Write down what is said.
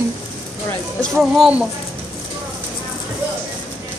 It's for home.